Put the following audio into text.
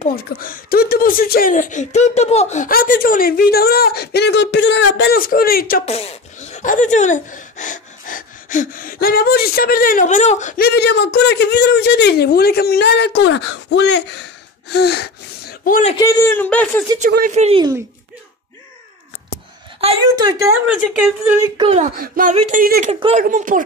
Porco. Tutto può succedere, tutto può. Attenzione, Vita ora viene colpito da una bella scorreggia. Attenzione. La mia voce sta perdendo, però noi vediamo ancora che Vita non si arrende, vuole camminare ancora, vuole credere in un bel salsiccio con i ferilli. Aiuto, il telefono si è caduto ancora, ma Vita ride ancora come un porco.